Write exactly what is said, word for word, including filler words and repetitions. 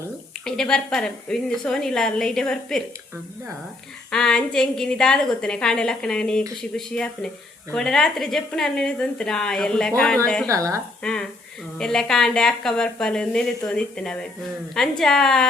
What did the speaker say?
ಇಡೆ ಬರ್ಪಾರ ಇನ್ನು ಸೋನಿಲಾರ್ಲ ಇಡೆ ಬರ್ಪೇರು. ಅಂದ. ಆ ಅಂಚೆ ಎಂಕಿನಿ ದಾದ ಗೊತ್ತನೆ ಕಾಂಡೆ ಲಕ್ಕಣಗನೆ ಖುಷಿ ಖುಷಿ ಆಪನೆ. ಕೋಡೆ ರಾತ್ರಿ ಜಪ್ಪುನ ನೆನೆತಂತ್ರ ಎಲ್ಲ ಕಾಂಡೆ. ಹಾ, ಎಲ್ಲ ಕಾಂಡೆ ಅಕ್ಕ ಬರ್ಪಲ್ ನೆನೆತೊಂದಿತ್ತು ನಾವೇ ಅಂಚ.